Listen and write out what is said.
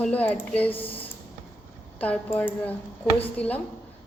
হলো অ্যাড্রেস, তারপর কোর্স দিলাম।